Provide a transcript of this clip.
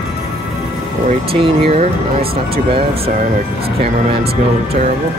418 here. Nice, not too bad. Sorry, my cameraman skills are terrible.